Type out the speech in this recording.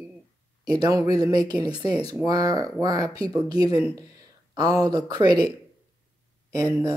It don't really make any sense. Why are people giving all the credit and